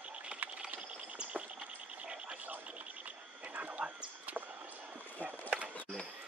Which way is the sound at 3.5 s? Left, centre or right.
Right.